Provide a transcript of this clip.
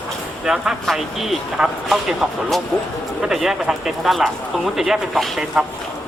แล้วถ้าใครที่นะครับเข้าเกณฑ์สอบสวนโรคปุ๊บก็จะแยกไปทางเต็นท์ทางด้านหลัง ตรงนู้นจะแยกเป็น2เต็นท์ครับ